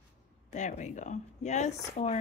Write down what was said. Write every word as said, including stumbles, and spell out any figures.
There we go. Yes or